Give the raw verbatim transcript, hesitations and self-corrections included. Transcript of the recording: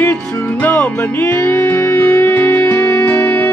いつの間に。